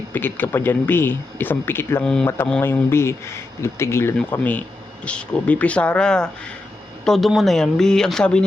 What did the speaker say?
Pikit ka pa dyan, B. Isang pikit lang mata mo ngayong B. Tigilan mo kami. Diyos ko, VP Sara, todo mo na yan, B. Ang sabi ni